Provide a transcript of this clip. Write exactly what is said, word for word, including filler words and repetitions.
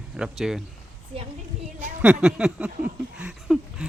รับเชิญ เสียงไม่มีแล้ววันนี้.